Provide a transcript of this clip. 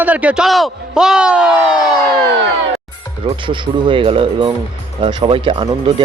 আপনাদেরকে চলো। ও road show শুরু হয়ে গেল এবং সবাইকে আনন্দ।